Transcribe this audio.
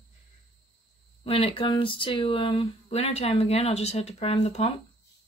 When it comes to wintertime again, I'll just have to prime the pump.